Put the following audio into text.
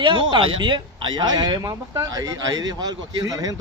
Allá también. Allá hay más bastante. Ahí dijo algo aquí el sargento.